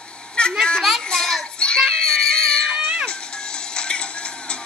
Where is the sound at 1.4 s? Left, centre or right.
Centre.